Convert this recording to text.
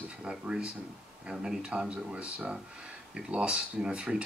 For that reason. Many times it lost, three